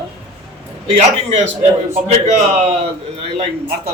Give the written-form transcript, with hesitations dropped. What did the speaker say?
ಯಾಕೆ ಹಿಂಗೆ ಸುಮ್ಮನೆ ಪಬ್ಲಿಕ್ ಎಲ್ಲ ಹಿಂಗೆ ಮಾಡ್ತಾರೆ?